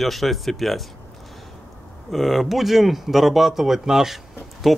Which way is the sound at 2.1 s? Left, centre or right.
Centre.